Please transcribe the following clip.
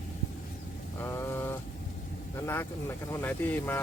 เออ นะคนไหนที่มา